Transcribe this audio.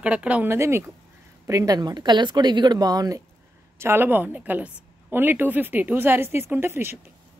అక్కడక్కడ ఉన్నదే మీకు ప్రింట్ అనమాట. కలర్స్ కూడా ఇవి కూడా బాగున్నాయి, చాలా బాగున్నాయి colours. Only 250, 2 saris తీసుకుంటే ఫ్రీ షిప్పింగ్.